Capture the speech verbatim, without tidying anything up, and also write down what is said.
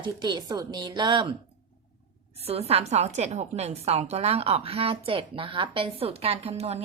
ถิติสูตรนี้เริ่ม ศูนย์ สาม สอง เจ็ด หก หนึ่ง สอง ตัวล่างออก ห้า เจ็ด นะคะ เป็นสูตรการคำนวณ